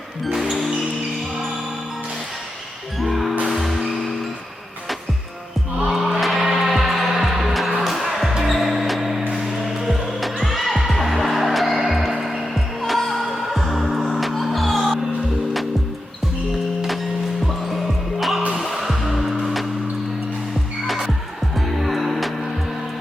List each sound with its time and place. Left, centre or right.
0.3 s music: centre
3.0 s music: centre
5.8 s music: centre
18.2 s music: centre
20.8 s music: centre